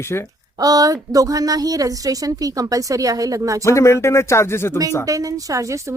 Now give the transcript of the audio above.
विषय. दोघांनाही registration fee compulsory आहे लग्नाच्या. म्हणजे मेंटेनन्स चार्जेस आहे तुमचा. मेंटेनन्स चार्जेस तुम्ही.